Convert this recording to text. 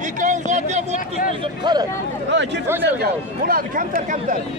Ikkovi zoti ham 30 ming so'm qara. Ha, ketib bo'ladi, kamtar kamtar.